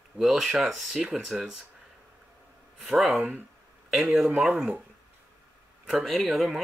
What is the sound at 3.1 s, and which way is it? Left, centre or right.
Speech, right.